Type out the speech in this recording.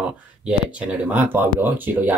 ရဲ့ channel တွေမှာသွားပြီးတော့ကြည့်လို့ရ